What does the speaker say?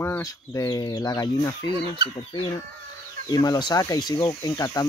Más de la gallina fina, súper fina, y me lo saca y sigo encatando.